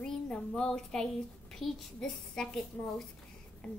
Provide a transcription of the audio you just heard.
Green the most. I use peach the second most. And